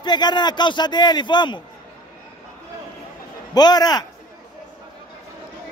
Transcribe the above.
Pegada na calça dele, vamos! Bora!